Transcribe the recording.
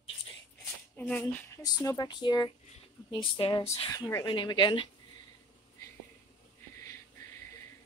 And then there's snow back here on these stairs. I'm gonna write my name again.